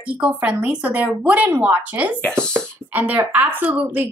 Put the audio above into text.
Eco-friendly. So they're wooden watches. Yes. And they're absolutely